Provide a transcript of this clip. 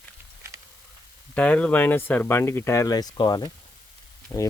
టైర్లు minus sir, బండికి టైర్లు వేసుకోవాలి.